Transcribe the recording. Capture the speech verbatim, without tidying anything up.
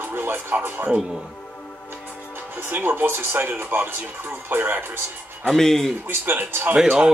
Real life counterpart. Hold on. The thing we're most excited about is the improved player accuracy. I mean, we spent a ton they of time.